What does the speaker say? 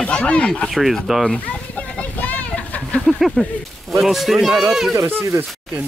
Tree. The tree is done. Let's bring that up. You got to see this fucking.